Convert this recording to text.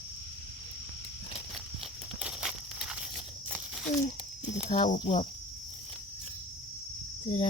มีแต่ขาอวบๆ เสียด